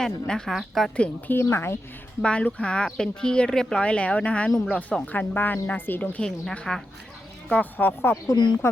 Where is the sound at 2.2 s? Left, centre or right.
Centre.